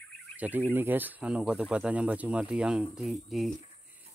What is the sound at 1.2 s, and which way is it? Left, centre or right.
Speech, right.